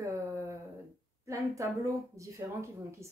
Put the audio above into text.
Plein de tableaux différents qui